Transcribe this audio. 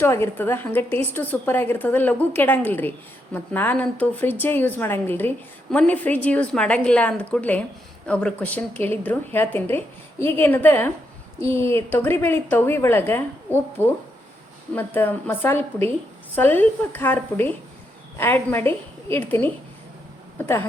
ಆಗಿರ್ತದೆ, ಹಂಗೆ taste super ಆಗಿರ್ತದೆ, ಲಘು ಕೆಡಂಗಿಲ್ಲ ರೀ. ಮತ್ತು ನಾನಂತೂ ಫ್ರಿಜ್ಜೇ ಯೂಸ್ ಮಾಡಂಗಿಲ್ಲ ರೀ. ಮೊನ್ನೆ ಫ್ರಿಜ್ ಯೂಸ್ ಮಾಡಂಗಿಲ್ಲ ಅಂದ ಕೂಡಲೇ ಒಬ್ರು ಕ್ವಶನ್ ಕೇಳಿದ್ರು, ಹೇಳ್ತೀನಿ ರೀ. ಈಗೇನದ, ಈ ತೊಗರಿಬೇಳೆ ತವಿ ಒಳಗೆ ಉಪ್ಪು ಮತ್ತು ಮಸಾಲೆ ಪುಡಿ, ಸ್ವಲ್ಪ ಖಾರ ಪುಡಿ ಆ್ಯಡ್ ಮಾಡಿ ಇಡ್ತೀನಿ. ಮತ್ತು.